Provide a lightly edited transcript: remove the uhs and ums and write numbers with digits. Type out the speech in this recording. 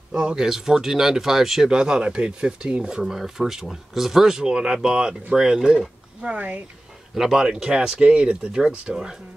Oh, okay, so $14.95 shipped. I thought I paid $15 for my first one. Because the first one I bought brand new. Right. And I bought it in Cascade at the drugstore.